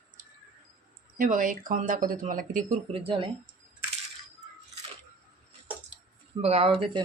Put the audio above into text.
हे बघा, एक खाऊन दाखवते तुम्हाला किती कुरकुरीत झालं आहे. बघा, आवाज येतोय.